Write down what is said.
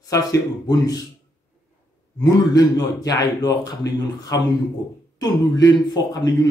Ça, c'est un bonus. Mënul leen ñoo jaay loo xam ne ñun xamuñu ko, tollu leen foo xam ne ñun.